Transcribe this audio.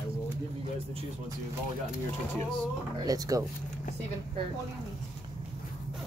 I will give you guys the cheese once you've all gotten your tortillas. Let's go. Steven, or.